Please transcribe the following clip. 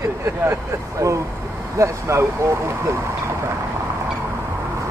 Yeah. Well, let us know or do.